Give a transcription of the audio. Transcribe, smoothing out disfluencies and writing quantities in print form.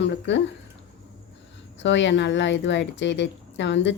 நம்மளுக்கு சோயா நல்லா இதுவாகிடுச்சு. இதை நான் வந்து